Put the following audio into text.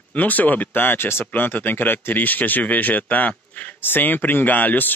No seu habitat, essa planta tem características de vegetar sempre em galhos